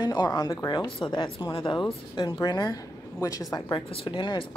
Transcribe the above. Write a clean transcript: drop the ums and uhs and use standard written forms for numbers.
Or on the grill. So that's one of those. And Brinner, which is like breakfast for dinner, is